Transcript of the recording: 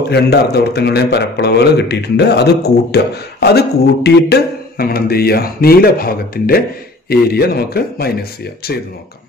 രണ്ട് അർദ്ധവൃത്തങ്ങളുടെയും പരപ്പളവുകൾ കിട്ടിയിട്ടുണ്ട്. അത് കൂട്ടുക. അത് കൂട്ടിയിട്ട് നമ്മൾ എന്ത് ചെയ്യുക? നീലഭാഗത്തിന്റെ ഏരിയ നമുക്ക് മൈനസ് ചെയ്യാം. ചെയ്ത് നോക്കാം.